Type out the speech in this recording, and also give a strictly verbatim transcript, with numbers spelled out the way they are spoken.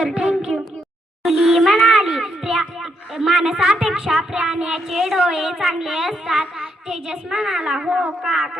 Thank you. मुली म्हणाली, प्रा- माणसापेक्षा प्राण्याचे डोळे चांगले असतात. तेजस म्हणाला, हो का?